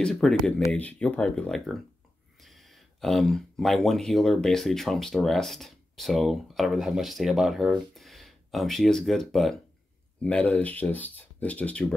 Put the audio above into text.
She's a pretty good mage. You'll probably like her. My one healer basically trumps the rest, so I don't really have much to say about her. She is good, but meta is just too.